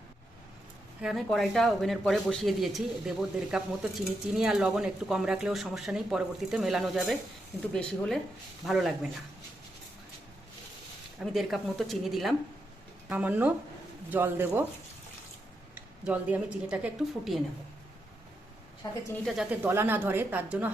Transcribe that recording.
এখানে কড়াইটা ওভেনের পরে বসিয়ে দিয়েছি। দেবো 1.5 কাপ মতো চিনি। চিনি আর লবণ একটু কম রাখলেও সমস্যা নেই, পরবর্তীতে মেলানো যাবে, কিন্তু বেশি হলে ভালো লাগবে না। আমি 1.5 কাপ মতো চিনি দিলাম। সামান্য জল দেব। জল দিয়ে আমি চিনিটাকে একটু ফুটিয়ে নেব। সাথে চিনিটা যাতে দলা না ধরে তার জন্য।